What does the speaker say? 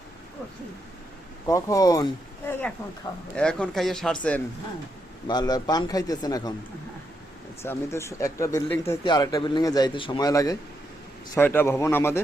কখন? এখন খাইয়ে সারছেন? ভালো, পান খাইতেছেন এখন। আচ্ছা, আমি তো একটা বিল্ডিং থেকে আরেকটা বিল্ডিংয়ে যাইতে সময় লাগে, 6টা ভবন আমাদের।